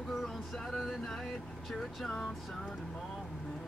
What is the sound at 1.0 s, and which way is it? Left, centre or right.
Vehicle, centre.